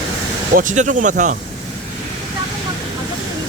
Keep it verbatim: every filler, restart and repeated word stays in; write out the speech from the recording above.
와, 진짜 조그맣다. 작은 것도 다섯.